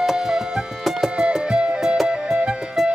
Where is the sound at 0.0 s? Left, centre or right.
Centre.